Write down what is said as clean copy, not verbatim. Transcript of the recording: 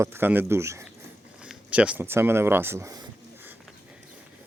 Така не дуже. Чесно, це мене вразило.